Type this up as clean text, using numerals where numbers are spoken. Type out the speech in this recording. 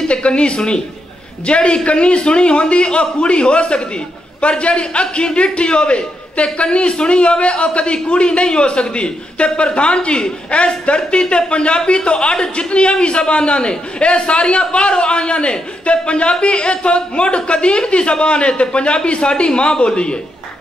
تے کنیں سنی۔ جیہڑی کنیں سنی ہوندی، اوہ کوڑی ہو سکدی، پر جیہڑی اکھیں ڈٹھی ہووے تے کنیں سنی ہووے، اوہ کدی کوڑی نہیں ہو سکدی۔ تے پردھان جی، ایس دھرتی تے پنجابی توں اڈ جتنیاں وی زباناں نیں، ایہہ ساریاں باہروں آئیاں نیں۔ تے پنجابی ایتھوں مڈھ قدیم دی زبان ہے تے پنجابی ساڈی ماں بولی ہے۔